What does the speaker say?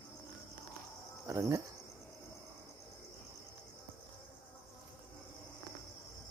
பாருங்க.